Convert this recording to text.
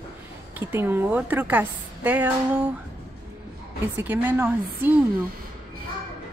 Aqui tem um outro castelo. Esse aqui é menorzinho.